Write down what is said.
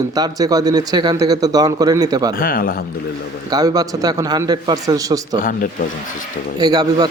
তার যে কয়দিন ইচ্ছে এখান থেকে তো দহন করে নিতে পারবে। হ্যাঁ, আলহামদুলিল্লাহ ভাই। গাভী বাচ্চা তো এখন 100% সুস্থ। 100% সুস্থ ভাই। এই গাভী।